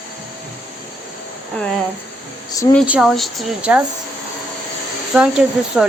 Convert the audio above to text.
Evet. Şimdi çalıştıracağız. Son kez de.